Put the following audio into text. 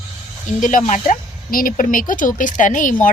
ఇందులో మాత్రం నేను ఇప్పుడు మీకు చూపిస్తాను ఈ మోడల్.